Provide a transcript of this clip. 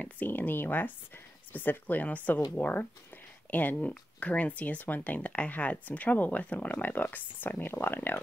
In the U.S., specifically on the Civil War. And currency is one thing that I had some trouble with in one of my books, so I made a lot of notes.